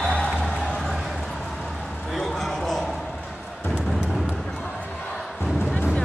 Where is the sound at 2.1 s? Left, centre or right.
Centre.